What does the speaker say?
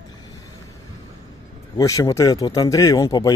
В общем, вот этот вот Андрей, он побоялся.